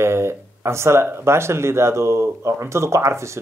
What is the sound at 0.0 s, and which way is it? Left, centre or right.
Speech, right.